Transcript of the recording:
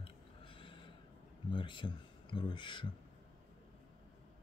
Мархин роща.